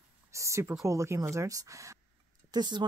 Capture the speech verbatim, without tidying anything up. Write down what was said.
Super cool looking lizards. This is one.